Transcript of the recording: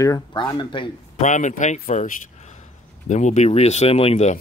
Here. Prime and paint. Prime and paint first. Then we'll be reassembling the